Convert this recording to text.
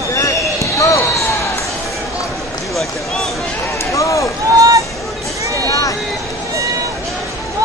Go! I do like that. Go!